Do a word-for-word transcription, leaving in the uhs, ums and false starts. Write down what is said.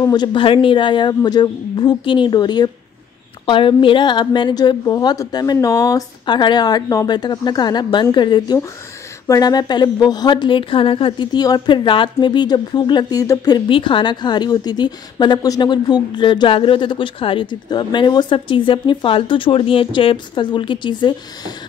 वो मुझे भर नहीं रहा या मुझे भूख की नहीं हो रही है। और मेरा अब मैंने जो है बहुत होता है, मैं नौ साढ़े आठ नौ बजे तक अपना खाना बंद कर देती हूँ, वरना मैं पहले बहुत लेट खाना खाती थी और फिर रात में भी जब भूख लगती थी तो फिर भी खाना खा रही होती थी, मतलब कुछ ना कुछ भूख जाग रहे होते तो कुछ खा रही होती थी। तो अब मैंने वो सब चीज़ें अपनी फालतू छोड़ दी हैं, चिप्स फजूल की चीज़ें।